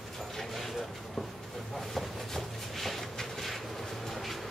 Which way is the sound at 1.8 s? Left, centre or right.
Centre.